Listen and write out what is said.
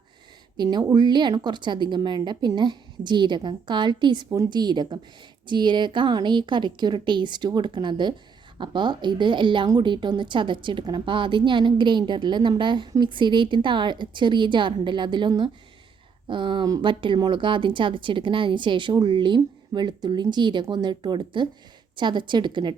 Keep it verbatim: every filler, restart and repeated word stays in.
പിന്നെ ഉള്ളിയാണ് കുറച്ചധികം വേണ്ടത്. പിന്നെ ജീരകം, കാൽ ടീസ്പൂൺ ജീരകം. ജീരകമാണ് ഈ കറിക്കൊരു ടേസ്റ്റ് കൊടുക്കണത്. അപ്പോൾ ഇത് എല്ലാം കൂടിയിട്ടൊന്ന് ചതച്ചെടുക്കണം. അപ്പോൾ ആദ്യം ഞാൻ ഗ്രൈൻഡറിൽ നമ്മുടെ മിക്സിയുടെ ഏറ്റവും താഴെ ചെറിയ ജാറുണ്ടല്ലോ, അതിലൊന്ന് വറ്റൽമുളക് ആദ്യം ചതച്ചെടുക്കണം. അതിന് ശേഷം ഉള്ളിയും വെളുത്തുള്ളിയും ജീരകവും ഒന്ന് ഇട്ട് കൊടുത്ത് ചതച്ചെടുക്കണം.